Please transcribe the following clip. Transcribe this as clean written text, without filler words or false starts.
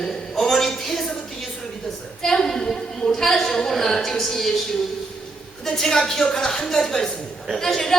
어머니 태에서부터 예수를 믿었어요. 在母胎的时候呢，就信耶稣。 근데 제가 기억하는 한 가지가 있습니다. 但是让。